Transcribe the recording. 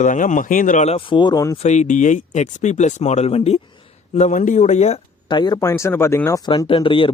தாங்க மஹேந்திராவில் 415 DI XP plus model வண்டி. இந்த வண்டியுடைய டயர் பாயிண்ட்ஸ்னு பார்த்தீங்கன்னா front and rear.